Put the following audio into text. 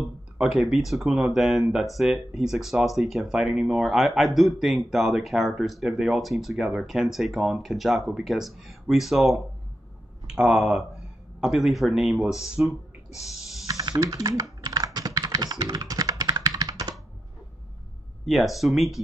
Okay, beat Sukuna, then that's it. He's exhausted. He can't fight anymore. I do think the other characters, if they all team together, can take on Kenjaku, because we saw, I believe her name was Suki? Let's see. Yeah, Sumiki.